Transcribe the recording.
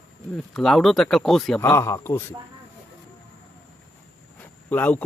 লাউডও তো একটা কৌশি আব্বা। হ্যাঁ হ্যাঁ, কষি লাউ।